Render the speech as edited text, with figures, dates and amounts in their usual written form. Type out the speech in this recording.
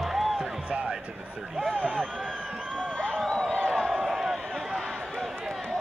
35 to the 33.